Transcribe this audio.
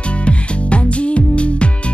安静。